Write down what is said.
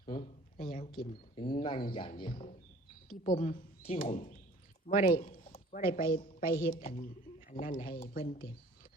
ได้หยังกิน กินมาอย่างเดียว กี่ปม ขี้ขม บ่ได้ไปเฮ็ดอันนั้นให้เพิ่นติ